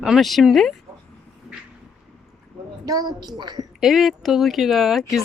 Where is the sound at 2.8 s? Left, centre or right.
Right.